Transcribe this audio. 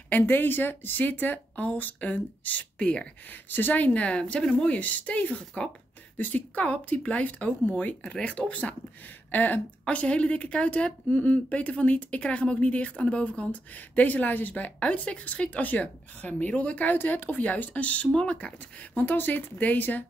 En deze zitten als een speer. Ze hebben een mooie stevige kap. Dus die kap die blijft ook mooi rechtop staan. Als je hele dikke kuiten hebt, beter van niet. Ik krijg hem ook niet dicht aan de bovenkant. Deze laars is bij uitstek geschikt als je gemiddelde kuiten hebt of juist een smalle kuit. Want dan zit deze